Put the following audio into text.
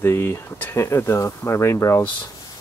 My Rainbrow's.